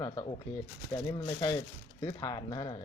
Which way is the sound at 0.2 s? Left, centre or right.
Centre.